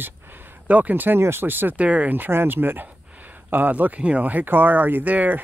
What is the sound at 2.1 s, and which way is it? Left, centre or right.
Speech, right.